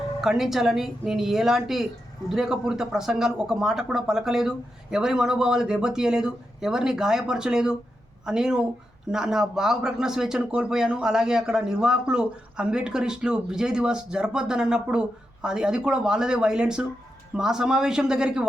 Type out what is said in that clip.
ఖండించాలని. నేను ఎలాంటి ఉద్రేకపూరిత ప్రసంగాలు ఒక మాట కూడా పలకలేదు, ఎవరి మనోభావాలు దెబ్బతీయలేదు, ఎవరిని గాయపరచలేదు. నేను నా భావ ప్రకటన స్వేచ్ఛను కోల్పోయాను. అలాగే అక్కడ నిర్వాహకులు అంబేద్కరిస్టులు విజయ్ దివస్ జరపొద్దని అన్నప్పుడు అది కూడా వాళ్ళదే వైలెన్స్. మా సమావేశం దగ్గరికి.